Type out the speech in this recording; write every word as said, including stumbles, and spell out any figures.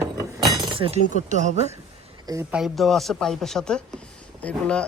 Setting করতে হবে। এই পাইপ দেওয়া আছে, পাইপের সাথে এগুলা।